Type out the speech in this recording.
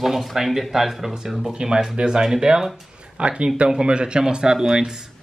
Vou mostrar em detalhes para vocês um pouquinho mais do design dela. Aqui então, como eu já tinha mostrado antes,